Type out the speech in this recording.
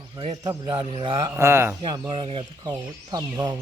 ก็เฮ็ดธรรมดานี่ล่ะ ยามบ่นั้นก็เข้าทำห้อง